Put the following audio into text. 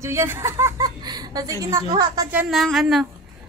Yan. O, sige, nakuha ka dyan ng ano.